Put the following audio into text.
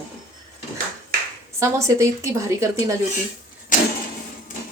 समोसे तर इतकी भारी करते ना ज्योती.